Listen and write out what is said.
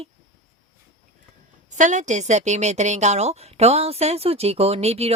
ဆက်လက်တင်ဆက်ပေးမယ့်သတင်းကတော့ဒေါ်အောင်ဆန်းစုကြည်ကိုနေပြည်